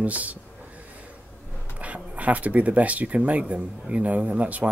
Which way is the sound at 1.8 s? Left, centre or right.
Right.